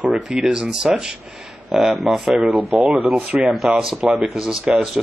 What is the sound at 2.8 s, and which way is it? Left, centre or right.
Speech, right.